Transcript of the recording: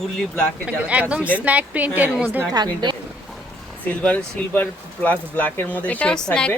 Fully ব্ল্যাকে যারা একদম snack প্রিন্টের মধ্যে থাকবে, silver silver plus ব্ল্যাকের মধ্যে শেড থাকবে।